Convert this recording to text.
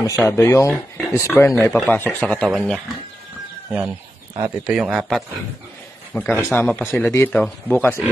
Masyado yung sperm na ipapasok sa katawan niya. Yan. At ito yung apat. Magkakasama pa sila dito. Bukas.